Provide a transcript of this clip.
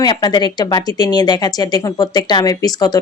আমি আপনাদের একটা বাটিতে নিয়ে দেখাচ্ছি। আর দেখুন প্রত্যেকটা আমের পিস কত।